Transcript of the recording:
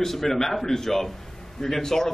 You submit a MapReduce job, you can sort of